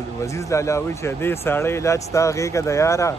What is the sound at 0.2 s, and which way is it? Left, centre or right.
Speech, centre.